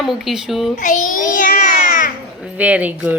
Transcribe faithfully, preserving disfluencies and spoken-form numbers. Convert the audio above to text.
મૂકીશું? Very good.